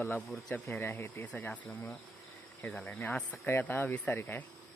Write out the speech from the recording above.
कोल्हापूरच्या फेऱ्या आहे ते सगळ्या असल्यामुळं हे झालं. आणि आज सकाळी आता 20 तारीख आहे.